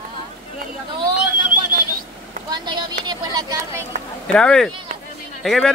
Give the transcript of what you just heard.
No, cuando yo vine, pues la Carmen. Mira, ve. Es que